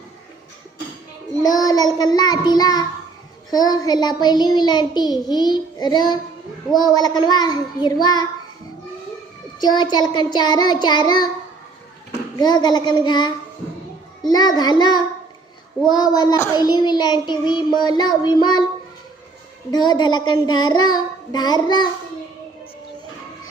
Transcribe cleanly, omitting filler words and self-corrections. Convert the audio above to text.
ल ललकन ला तिला, ह हला पहिली विलांटी ही र, व वलकन वा हिरवा, च चलकन चार चार, घ गलकन घा ल घाल, व वला पहिली विलांटी विमल विमल, ध धलकन धार धार.